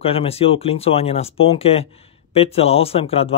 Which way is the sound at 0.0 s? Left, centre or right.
Centre.